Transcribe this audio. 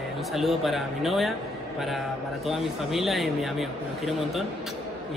Un saludo para mi novia, para toda mi familia y mis amigos, los quiero un montón.